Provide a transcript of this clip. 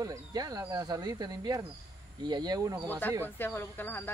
Ya la salidita del invierno. Y allí uno como así. Consejo, lo que los anda.